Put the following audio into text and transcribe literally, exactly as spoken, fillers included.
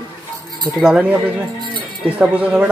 ये तो डाला नहीं आपने इसमें पिस्ता पुस्ता सब।